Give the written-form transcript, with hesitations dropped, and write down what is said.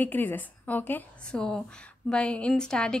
Decreases. Okay, so by in static.